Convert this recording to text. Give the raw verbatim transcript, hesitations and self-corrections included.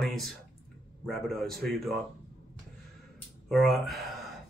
Rabbitohs, who you got? All right.